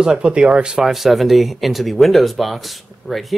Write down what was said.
I put the RX 570 into the Windows box right here.